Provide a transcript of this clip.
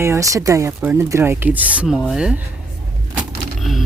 Tayo sa diaper na Dry Kids Small.